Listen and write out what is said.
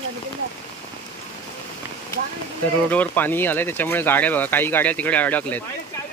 तर रोडवर पाणी आलंय, त्याच्यामुळे गाड्या बघा, काही गाड्या तिकडे अडकल्यात.